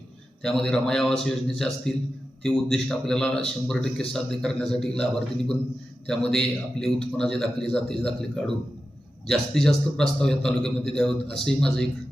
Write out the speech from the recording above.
त्यामध्ये रमाई आवास योजनेचे असतील, ते उद्दिष्ट आपल्याला 100% साध्य करण्यासाठी लाभार्थींनी पण त्यामध्ये आपले उत्पन्नाचे दाखले, जातीचे दाखले काढून जास्तीत जास्त प्रस्ताव या तालुक्यामध्ये द्यावेत, असंही माझं एक.